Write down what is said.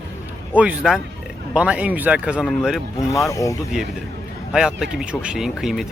O yüzden bana en güzel kazanımları bunlar oldu diyebilirim. Hayattaki birçok şeyin kıymeti.